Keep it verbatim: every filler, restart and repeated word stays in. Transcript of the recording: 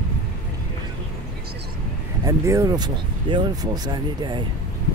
And beautiful, beautiful sunny day.